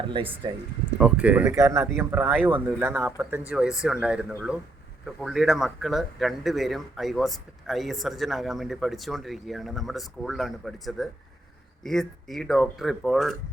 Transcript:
പാരലൈസ്ഡായി. പുള്ളിക്കാരൻ അധികം പ്രായമൊന്നുമില്ല, 45 വയസ്സേ ഉണ്ടായിരുന്നുള്ളൂ. ഇപ്പോൾ പുള്ളിയുടെ മക്കൾ രണ്ടുപേരും I surgeon ആകാൻ വേണ്ടി പഠിച്ചുകൊണ്ടിരിക്കുകയാണ്. നമ്മുടെ സ്കൂളിലാണ് പഠിച്ചത്. ഈ ഡോക്ടർ ഇപ്പോൾ